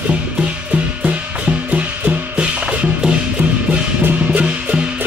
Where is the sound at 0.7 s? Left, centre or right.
Right.